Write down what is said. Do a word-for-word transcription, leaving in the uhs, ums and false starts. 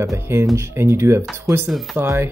Have a hinge, and you do have twisted thigh.